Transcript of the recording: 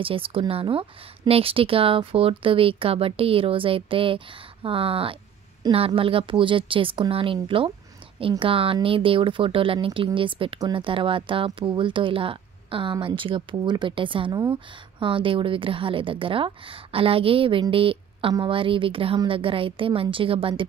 చేసుకున్నాను. నెక్స్ట్ ఇక fourth week కాబట్టి ఈరోజైతే నార్మల్గా పూజ చేసుకున్నాను ఇంట్లో. ఇంకా అన్ని దేవుడి ఫోటోలు అన్నీ క్లీన్ చేసి పెట్టుకున్న తర్వాత పువ్వులతో ఇలా మంచిగా పువ్వులు పెట్టేశాను దేవుడి విగ్రహాల దగ్గర. అలాగే వెండి అమ్మవారి విగ్రహం దగ్గర అయితే మంచిగా బంతి.